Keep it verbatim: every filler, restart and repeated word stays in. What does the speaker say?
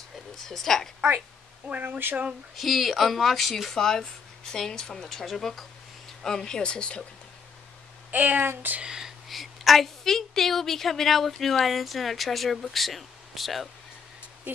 It is his tag. Alright, why don't we show him? He unlocks you five things from the treasure book. Um, here's his token thing. And I think they will be coming out with new items in a treasure book soon. So.